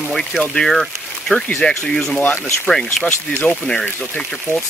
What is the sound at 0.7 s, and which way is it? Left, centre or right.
Speech, centre.